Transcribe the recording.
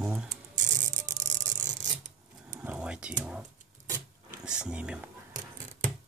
Давайте его снимем.